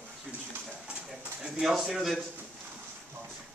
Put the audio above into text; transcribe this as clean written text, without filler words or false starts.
Huge impact. Anything else there that?